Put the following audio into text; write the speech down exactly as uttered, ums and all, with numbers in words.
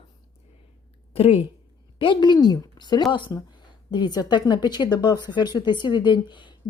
Три. П'ять блінів. Все класно. Дивіться, так на печі добав сахарцю та цілий день.